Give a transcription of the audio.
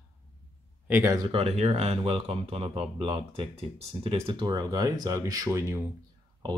Hey guys, Ricardo here and welcome to another Blog Tech Tips. In today's tutorial, guys, I'll be showing you how